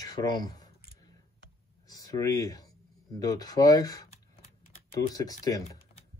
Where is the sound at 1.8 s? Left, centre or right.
Centre.